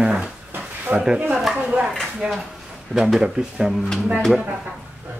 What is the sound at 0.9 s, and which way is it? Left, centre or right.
Speech, right.